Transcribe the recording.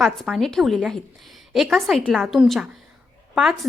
5 पाने ठेवलेली आहेत. एका साईडला तुमच्या 5.